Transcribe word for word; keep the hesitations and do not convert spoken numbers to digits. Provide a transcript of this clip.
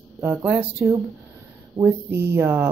uh, glass tube with the uh,